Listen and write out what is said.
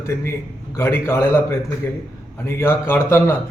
त्यांनी गाडी काढायला प्रयत्न केली आणि या काढताना.